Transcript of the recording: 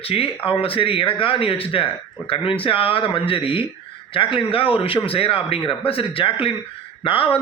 அவங்க சரி எனக்காக நீ வச்சுட்ட, கன்வின்ஸே ஆகாத மஞ்சரி ஜாக்லின்காக ஒரு விஷயம் செய்கிறா அப்படிங்கிறப்ப, சரி ஜாக்லின் நான் வந்து.